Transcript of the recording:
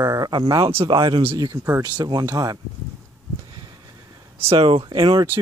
Are amounts of items that you can purchase at one time. So in order to